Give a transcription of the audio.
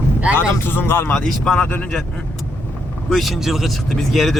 Tadım tuzum kalmadı. İş bana dönünce "Hı, bu işin cılkı çıktı. Biz geri